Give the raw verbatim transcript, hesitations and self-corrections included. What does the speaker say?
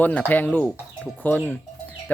คนน่ะแพงลูกทุกคน